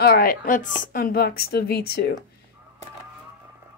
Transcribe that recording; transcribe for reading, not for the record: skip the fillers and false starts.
Alright, let's unbox the V2.